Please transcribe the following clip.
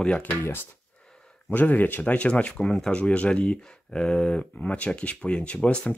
Od jakiej jest. Może wy wiecie, dajcie znać w komentarzu, jeżeli macie jakieś pojęcie, bo jestem